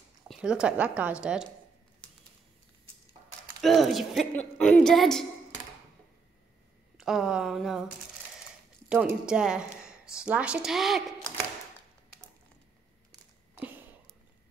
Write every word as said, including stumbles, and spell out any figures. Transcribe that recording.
It looks like that guy's dead. Ugh, you think I'm dead? Oh no. Don't you dare. Slash attack!